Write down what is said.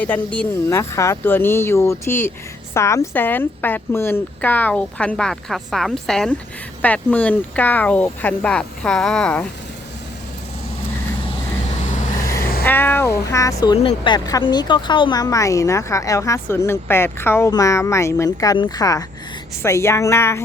ดันดินนะคะ ตัวนี้อยู่ที่ 389,000 บาทค่ะ 389,000 บาทค่ะ L 5018คันนี้ก็เข้ามาใหม่นะคะ L 5018เข้ามาใหม่เหมือนกันค่ะ ใส่ยางหน้า